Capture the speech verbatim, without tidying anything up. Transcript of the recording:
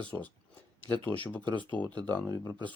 Для того, щоб використовувати дану віброприсоску,